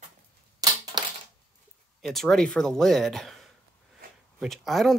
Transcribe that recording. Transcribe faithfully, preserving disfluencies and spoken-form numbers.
It's ready for the lid, which I don't